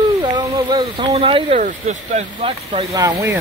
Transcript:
I don't know if there's a tornado or it's just like straight line wind.